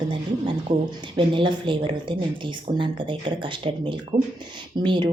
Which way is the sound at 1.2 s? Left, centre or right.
Centre.